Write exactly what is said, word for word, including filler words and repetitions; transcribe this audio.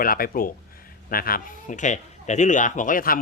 เวลาไปปลูกนะครับโอเคเดี๋ยวที่เหลือผมก็จะทำ